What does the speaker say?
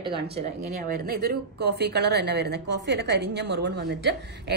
കാണിച്ചു തരാം. ഇങ്ങനെയാണ് വരുന്നത്. ഇതൊരു കോഫി കളർ തന്നെ വരുന്നത്. കോഫി അല്ല, കരിഞ്ഞ മെറൂൺ വന്നിട്ട്.